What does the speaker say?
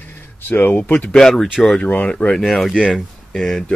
So we'll put the battery charger on it right now again, and